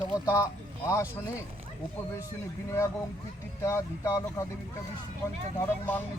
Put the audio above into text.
দেবতা আসনে উপবেশনে বিনয়াগং পিতৃতা ধীতালোকা দেবীতা বিষ্ণু পঞ্চধারক মাংনি।